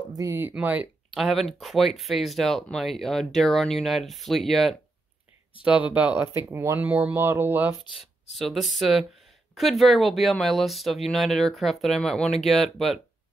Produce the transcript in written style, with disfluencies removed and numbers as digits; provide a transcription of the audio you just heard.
I haven't quite phased out my Deron United fleet yet. Still have about, I think, one more model left. So this could very well be on my list of United aircraft that I might want to get, but